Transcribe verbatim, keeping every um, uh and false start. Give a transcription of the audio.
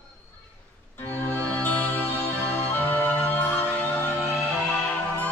(no speech)